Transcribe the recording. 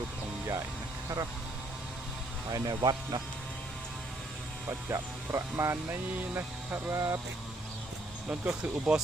รูปองค์ใหญ่นะครับ ภายในวัดเนาะ ก็จะประมาณนี้นะครับ นั่นก็คืออุโบ